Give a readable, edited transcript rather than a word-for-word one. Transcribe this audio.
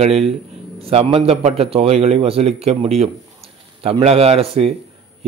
சம்பந்தப்பட்ட தொகைகளை வசூலிக்க முடியும். தமிழக அரசு.